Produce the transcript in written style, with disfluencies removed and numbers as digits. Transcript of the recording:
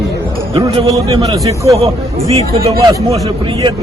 Друже Володимире, з якого віку до вас може приєднатися?